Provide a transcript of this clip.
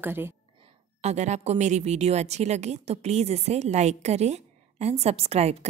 करें। अगर आपको मेरी वीडियो अच्छी लगी तो प्लीज़ इसे लाइक करें एंड सब्सक्राइब करें।